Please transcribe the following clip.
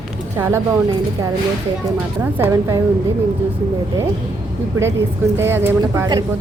చాలా బాగున్నాయండి carrom boards అయితే మాత్రం. 7,500 ఉంది మేము చూసింది అయితే. ఇప్పుడే తీసుకుంటే అదేమన్నా పాడైపోతుంది.